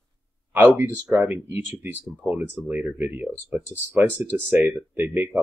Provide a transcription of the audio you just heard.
I will be describing each of these components in later videos, but to suffice it to say that they make up